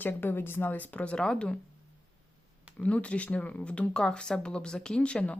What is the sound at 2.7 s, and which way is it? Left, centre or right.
Speech, left.